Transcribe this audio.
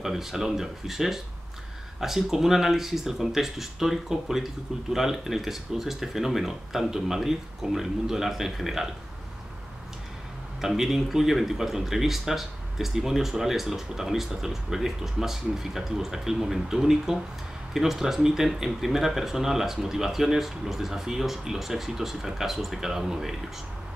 Del Salón de Refusés, así como un análisis del contexto histórico, político y cultural en el que se produce este fenómeno, tanto en Madrid como en el mundo del arte en general. También incluye 24 entrevistas, testimonios orales de los protagonistas de los proyectos más significativos de aquel momento único, que nos transmiten en primera persona las motivaciones, los desafíos y los éxitos y fracasos de cada uno de ellos.